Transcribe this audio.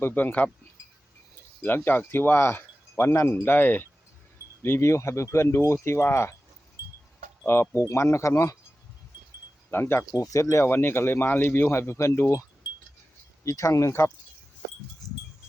เพื่อนๆครับ หลังจากที่ว่าวันนั้นได้ รีวิวให้เพื่อนๆดูที่ว่า ปลูกมันนะครับเนาะ หลังจากปลูกเสร็จแล้ววันนี้ก็เลยมารีวิวให้เพื่อนๆดู อีกครั้งหนึ่งครับ